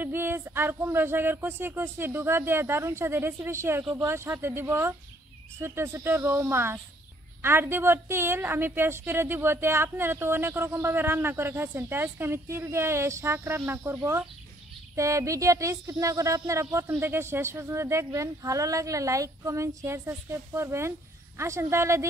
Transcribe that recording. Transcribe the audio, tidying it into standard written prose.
বীজ আর কুমড়ো শাকের কচি কচি ডুগা দিয়ে দারুণ সাথে রেসিপি শেয়ার করবো। সাথে দিব ছোট ছোট রৌ মাছ আর দিব তিল, আমি পেস্ট করে দিব। তে আপনারা তো অনেক রকমভাবে রান্না করে খাইছেন, তাই আজকে আমি তিল দিয়ে এই শাক রান্না করব। তে ভিডিওটা স্কিপ না করে আপনারা প্রথম থেকে শেষ পর্যন্ত দেখবেন। ভালো লাগলে like, comment, share, subscribe করবেন। আসেন তাহলে।